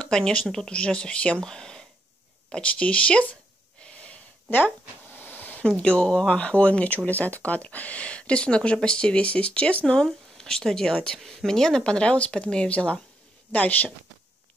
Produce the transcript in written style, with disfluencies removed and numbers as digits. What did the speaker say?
Конечно, тут уже совсем почти исчез. Да? Да, ой, у меня что влезает в кадр. Рисунок уже почти весь исчез, но что делать? Мне она понравилась, поэтому я ее взяла. Дальше.